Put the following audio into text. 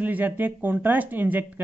ली जाती है, contrast inject.